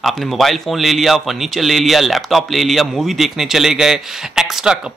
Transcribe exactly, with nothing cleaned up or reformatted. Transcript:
आपने mobile phone ले लिया, फर्नीचर ले लिया, लैपटॉप ले लिया, मूवी देखने चले गए, एक्स्ट्रा।